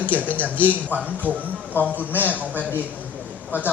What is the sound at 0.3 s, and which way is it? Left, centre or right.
Speech, left.